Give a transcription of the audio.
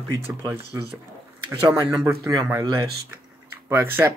Pizza places. It's on my number 3 on my list. But except